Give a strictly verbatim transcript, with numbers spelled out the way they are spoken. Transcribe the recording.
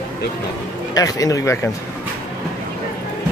Heel knap. Echt indrukwekkend.